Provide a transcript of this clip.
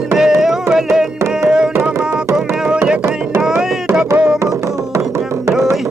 Mew, felen mew, no mapu mew, llükay nay trapümtuy ñem doy.